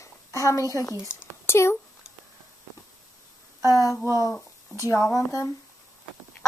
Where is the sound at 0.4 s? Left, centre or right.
Left.